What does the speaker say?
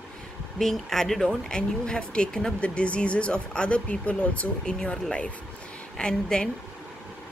being added on, and you have taken up the diseases of other people also in your life. And then